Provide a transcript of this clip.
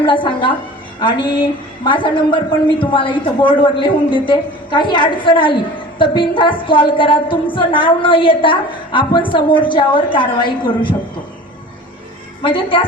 सांगा आणि माझा नंबर पण मी तुम्हाला इथं बोर्डवर लिहून देते. काही अडचण आली तर बिनधास्त कॉल करा. तुमचं नाव न येता आपण समोरच्यावर कारवाई करू शकतो. म्हणजे त्या.